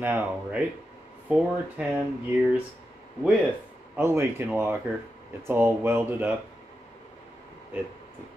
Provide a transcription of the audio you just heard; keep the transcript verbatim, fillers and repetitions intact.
Now, right? Four, ten years with a Lincoln locker. It's all welded up. It.